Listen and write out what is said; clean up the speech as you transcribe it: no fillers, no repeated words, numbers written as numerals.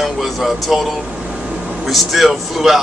Was totaled. We still flew out.